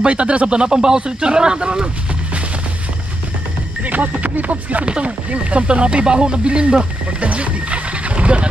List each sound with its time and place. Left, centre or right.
0.0 s speech: right
0.6 s speech: right
3.8 s music: right
4.2 s speech: right
5.0 s speech: right
7.2 s a sound: right